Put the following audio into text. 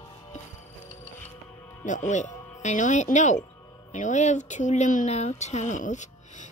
No, wait. I know I have two Liminal channels.